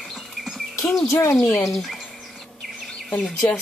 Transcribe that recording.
King Jeremy and the